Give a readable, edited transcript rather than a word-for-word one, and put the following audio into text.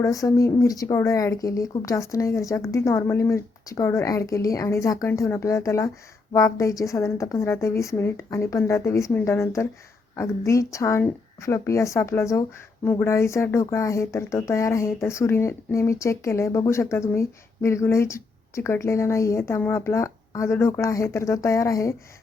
थोडंसं मी मिरची powder add केली, खूप जास्त नाही करायची, अगदी नॉर्मली मिरची पावडर ॲड केली आणि झाकण ठेवून आपल्याला त्याला वाफ द्यायची साधारणतः 15 ते 20 मिनिट. आणि 15 ते 20 मिनिटानंतर अगदी छान फ्लफी असा आपला जो मुगडाळीचा ढोकळा आहे तर तो तयार आहे. तर सुरीने मी चेक केलं आहे, बघू शकता तुम्ही बिलकुलही चिकटलेला नाही आहे, त्यामुळे आपला हा जो ढोकळा आहे तर तो तयार आहे.